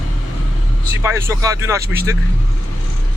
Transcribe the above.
Sipahi Sokağı dün açmıştık.